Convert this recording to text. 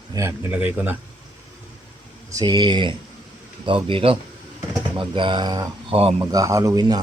Ayan, nilagay ko na. Kasi tawag dito, mag Halloween na.